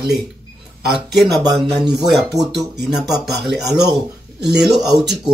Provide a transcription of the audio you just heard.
Ake na niveau ya poto, il n'a pas parlé. Alors lelo auti.